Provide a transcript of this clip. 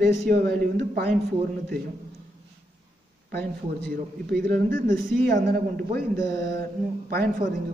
Ratio value வந்து 0.4னு தெரியும், 0.40. இப்போ இதிலிருந்து இந்த சி அந்தனை கொண்டு போய் இந்த 0.4 இங்கே.